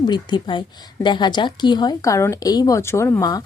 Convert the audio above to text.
বৃদ্ধি পায়। দেখা যাক কি হয়, কারণ এই বছর মা।